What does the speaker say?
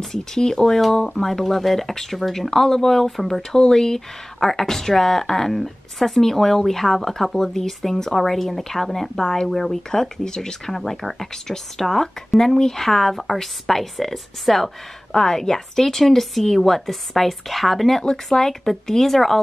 MCT oil, my beloved extra virgin olive oil from Bertolli, our extra sesame oil. We have a couple of these things already in the cabinet by where we cook. These are just kind of like our extra stock. And then we have our spices. So yeah, stay tuned to see what the spice cabinet looks like, but these are all